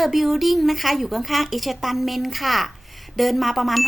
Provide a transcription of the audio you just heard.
Building นะคะ อยู่ข้างๆอิเชตันเมนค่ะ เดินมาประมาณ